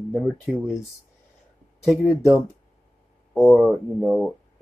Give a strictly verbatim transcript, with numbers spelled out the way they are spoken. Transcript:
Number two is taking a dump or, you know,